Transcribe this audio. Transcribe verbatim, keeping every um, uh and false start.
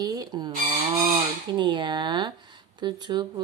nol. Gini ya, tujuh puluh.